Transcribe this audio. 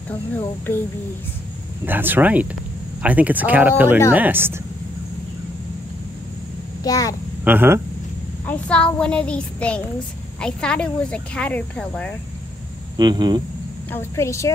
The little babies. That's right. I think it's a caterpillar nest. Dad. Uh-huh. I saw one of these things. I thought it was a caterpillar. I was pretty sure.